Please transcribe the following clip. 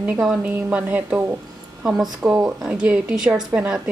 का नहीं मन है तो हम उसको ये टी शर्ट्स पहनाते।